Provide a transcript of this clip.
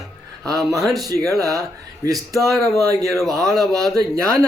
ಆ ಮಹರ್ಷಿಗಳ ವಿಸ್ತಾರವಾಗಿರುವ ಆಳವಾದ ಜ್ಞಾನ.